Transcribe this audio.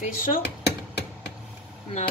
Πίσω. Να.